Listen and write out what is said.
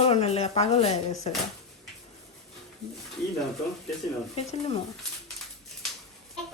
পাগল হয়ে গেছে। ই নাও তো, কেসি নাও। কেচে।